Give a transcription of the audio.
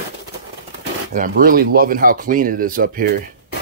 And I'm really loving how clean it is up here.